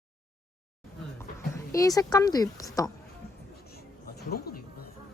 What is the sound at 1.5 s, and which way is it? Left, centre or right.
Speech, centre.